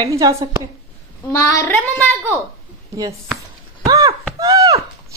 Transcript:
नहीं जा सकते। मार रहा मम्मा को। यस।